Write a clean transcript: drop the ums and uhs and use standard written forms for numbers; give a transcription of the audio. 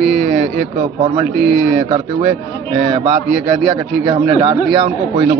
एक फॉर्मेलिटी करते हुए बात ये कह दिया कि ठीक है, हमने डांट दिया उनको, कोई ना।